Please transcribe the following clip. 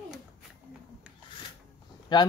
Rồi.